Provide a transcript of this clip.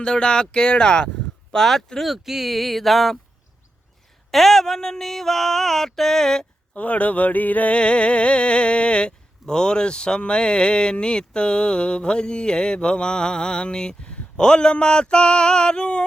પાંદડા કેળા પાત્ર કીધા, એ વનની વાટે વડવડી રે, ભોર સમય નિત ભજીએ ભવાની. હોલ માતારું.